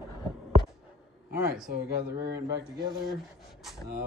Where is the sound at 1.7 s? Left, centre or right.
Right.